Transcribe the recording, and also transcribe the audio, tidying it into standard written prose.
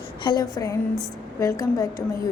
Hello friends, welcome back to my.